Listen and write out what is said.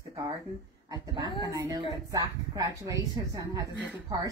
The garden at the back, and I know that Zach graduated and had a little part.